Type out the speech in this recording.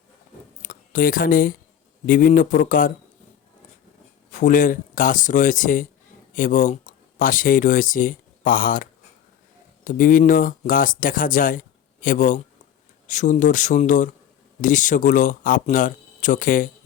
তো এখানে বিভিন্ন প্রকার ফুলের গাছ রয়েছে এবং পাশেই রয়েছে পাহাড়। তো বিভিন্ন গাছ দেখা যায় এবং সুন্দর সুন্দর দৃশ্যগুলো আপনার চোখে।